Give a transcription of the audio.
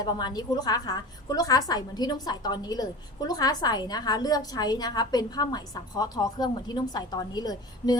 ประมาณนี้คุณลูกค้าคะคุณลูกค้าใส่เหมือนที่นุ่มใส่ตอนนี้เลย คุณลูกค้าใส่นะคะ เลือกใช้นะคะ เป็นผ้าไหมสังเคราะห์ทอเครื่องเหมือนที่นุ่มใส่ตอนนี้เลยเนื้อ